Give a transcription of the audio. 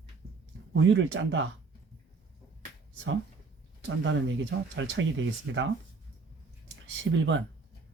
우유를 짠다. 그래서 짠다는 얘기죠. 잘착이 되겠습니다. 11번.